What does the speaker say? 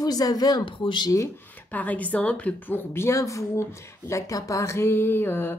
Vous avez un projet, par exemple, pour bien vous l'accaparer,